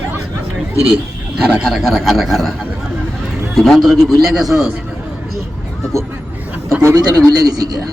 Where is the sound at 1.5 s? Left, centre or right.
Centre.